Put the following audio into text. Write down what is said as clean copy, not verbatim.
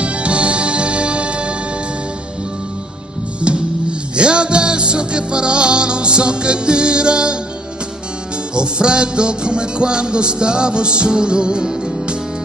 E adesso che farò non so che dire, ho freddo come quando stavo solo.